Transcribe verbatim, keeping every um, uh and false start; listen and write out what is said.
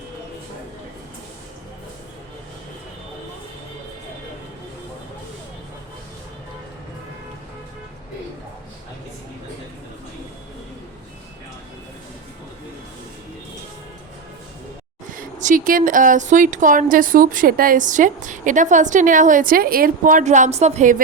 Chicken sweet corn যে soup সেটা এসছে, এটা ফার্স্টে নেওয়া হয়েছে। এরপর drums of haven.